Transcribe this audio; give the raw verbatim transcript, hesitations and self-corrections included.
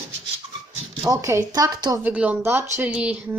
Ok, tak to wygląda, czyli.